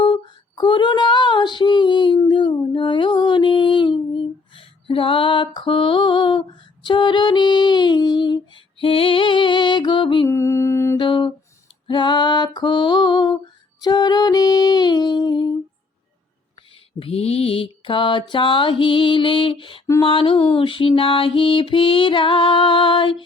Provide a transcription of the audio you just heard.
করুণা সিন্ধু নয়নে রাখো চরণে, হে গোবিন্দ রাখো চরণে। ভিক্ষা চাহিলে মানুষ নাহি ফিরায়।